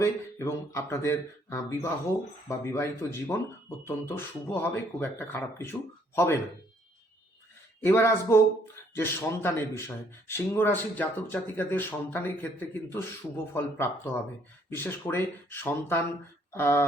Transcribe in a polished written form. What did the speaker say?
এবং আপনাদের বিবাহ বা বিবাহিত জীবন অত্যন্ত শুভ হবে, খুব একটা খারাপ কিছু হবে না। এবার আসবো যে সন্তানের বিষয়ে। সিংহ রাশির জাতক জাতিকাদের সন্তানের ক্ষেত্রে কিন্তু শুভ ফল প্রাপ্ত হবে। বিশেষ করে সন্তান